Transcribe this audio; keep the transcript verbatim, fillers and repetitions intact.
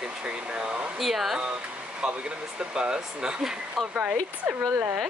Train now. Yeah. Um, probably gonna miss the bus. No. All right, relax.